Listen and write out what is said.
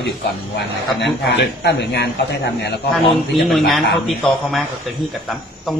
หยุดก่อน 1 วัน หลังจากนั้นถ้าหน่วยงานเขาจะให้ทำไง เราก็ ถ้ามีหน่วยงานเขาติดต่อเข้ามาก็จะหื้อกับต้อง